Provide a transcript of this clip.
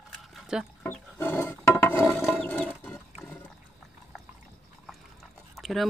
자, 계란.